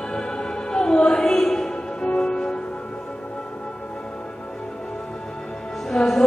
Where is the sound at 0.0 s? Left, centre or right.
Centre.